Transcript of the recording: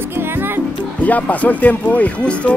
Que ganar. Y ya pasó el tiempo y justo